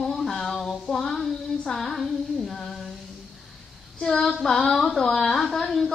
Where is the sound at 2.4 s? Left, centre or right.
Centre.